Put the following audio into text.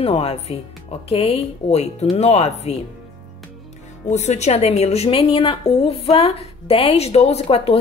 9, ok? 8, 9. O sutiã DeMillus Menina, uva, 10, 12, 14,